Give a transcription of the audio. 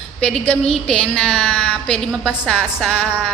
Pwede gamitin na pwede mabasa sa